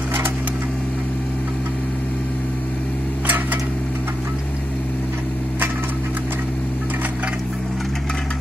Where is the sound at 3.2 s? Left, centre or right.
Right.